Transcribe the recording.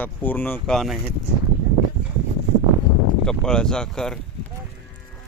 पूर्ण कान आहेत, कपाळाचा आकार.